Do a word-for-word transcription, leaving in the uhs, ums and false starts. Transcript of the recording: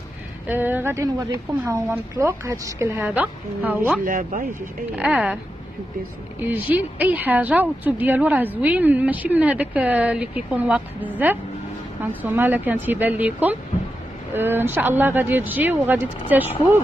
آه غادي نوريكم، ها هو مطلوق هذا الشكل هذا، ها هو جلابه يجي اي آه يجي اي حاجة، والثوب ديالو راه زوين، ماشي من هذاك اللي كيكون واقف بزاف. هانتوما لا كان تيبان لكم. آه ان شاء الله غادي تجي وغادي تكتشفوا.